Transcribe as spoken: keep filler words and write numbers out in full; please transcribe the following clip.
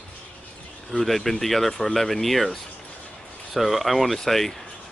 who they'd been together for eleven years. So I want to say